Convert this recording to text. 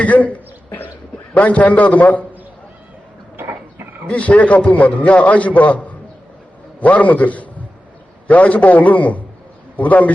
Gün ben kendi adıma bir şeye kapılmadım. Ya acaba var mıdır? Ya acaba olur mu? Buradan bir